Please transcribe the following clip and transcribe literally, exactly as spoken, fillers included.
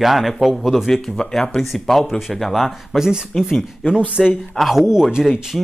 Né? Qual rodovia que é a principal para eu chegar lá, mas enfim, eu não sei a rua direitinho.